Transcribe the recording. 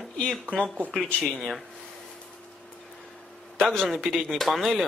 И кнопку включения. Также на передней панели